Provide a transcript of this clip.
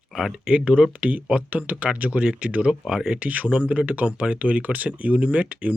আর এই ড্রপটি অত্যন্ত কার্যকরী একটি ড্রপ। আর এটি সুনামধন্য একটি কোম্পানি তৈরি করছেন ইউনিমেট।